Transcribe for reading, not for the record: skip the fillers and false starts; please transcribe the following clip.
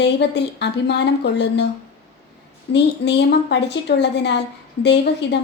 ദൈവത്തിൽ അഭിമാനം കൊള്ളുന്നു. നീ നിയമം പഠിച്ചിട്ടുള്ളതിനാൽ ദൈവഹിതം.